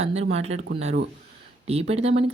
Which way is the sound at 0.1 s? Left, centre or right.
Right.